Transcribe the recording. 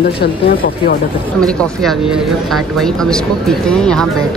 अंदर चलते हैं, कॉफ़ी ऑर्डर करते हैं। तो मेरी कॉफ़ी आ गई है, ये फ्लैट वाइट। अब इसको पीते हैं यहाँ बैठ।